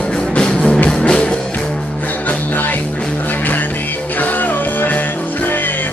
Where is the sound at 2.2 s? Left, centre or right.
Left.